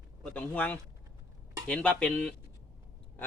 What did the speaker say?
บ่ต้องห่วง เห็นว่าเป็น